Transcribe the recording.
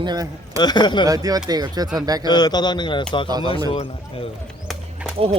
ใช่ไหม เออ เออที่ว่าเตะกับเชือดซันแบ็กใช่ไหม เออต่อ2-1เลยซอ ต่อ 2-1 นะเออ โอ้โห